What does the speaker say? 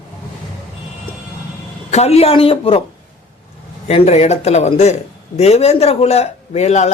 கல்யாணியபுரம் என்ற இடத்துல வந்து தேவேந்திரகுல வேளாள